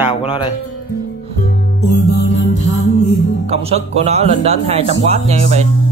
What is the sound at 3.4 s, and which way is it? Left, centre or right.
Speech, centre.